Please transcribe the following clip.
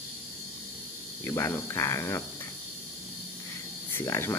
Yo ba nou 40. Tiraj.